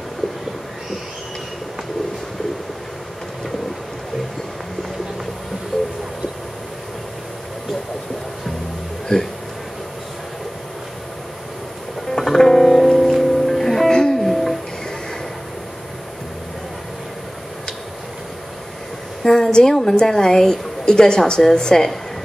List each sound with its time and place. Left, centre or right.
5.7 s a sound: centre
9.1 s speech: centre
12.2 s music: centre
14.2 s music: centre
19.2 s a woman's voice: centre